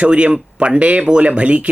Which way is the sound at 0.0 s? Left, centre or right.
Right.